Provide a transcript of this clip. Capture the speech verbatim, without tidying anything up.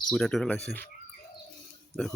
পুরা টুরা লাইছে। দেখুন।